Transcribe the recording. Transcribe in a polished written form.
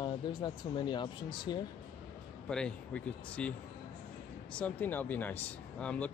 There's not too many options here, but hey, we could see something that'll be nice. I'm looking.